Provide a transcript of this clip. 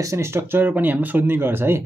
Structure पनि हाम्रो सोध्ने गर्छ है।